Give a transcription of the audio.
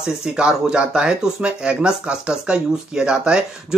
से शिकार हो जाता है तो उसमें एग्नस कास्टस का यूज किया जाता है, जो